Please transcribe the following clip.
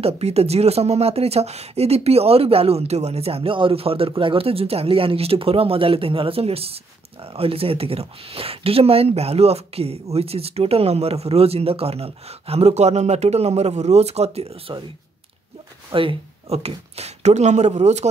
त पी त जिरोसम्म मात्रै छ। यदि पी अरू भ्यालु हुन्थ्यो भने चाहिँ हामीले अरू फर्दर कुरा गर्थ्यौँ, जुन चाहिँ हामीले n equals to फोरमा मजाले देख्नेवाला छौँ। लेट्स अहिले चाहिँ यतिकै। Determine value of k, which is total number of rows in the kernel. हाम्रो कर्नलमा total number of रोज कति, sorry, A okay, total number of rows।